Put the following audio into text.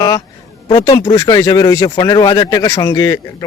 প্রথম পুরস্কার হিসেবে রয়েছে 15,000 টাকা, সঙ্গে একটা।